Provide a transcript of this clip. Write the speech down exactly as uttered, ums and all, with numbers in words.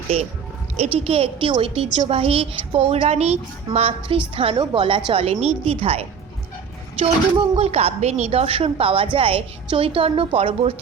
এটিকে একটি ঐতিহ্যবাহী পৌরাণিক মাতৃস্থানও বলা চলে নির্দ্বিধায়। চণ্ডীমঙ্গল কাব্যে নিদর্শন পাওয়া যায় চৈতন্য পরবর্তী।